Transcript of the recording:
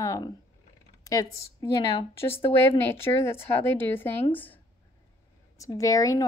It's, you know, just the way of nature. That's how they do things. It's very